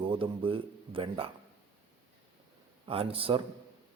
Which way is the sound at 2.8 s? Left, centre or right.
Right.